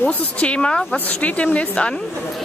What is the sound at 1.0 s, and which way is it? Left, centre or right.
Speech, left.